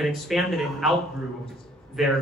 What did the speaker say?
Expanded and outgrew their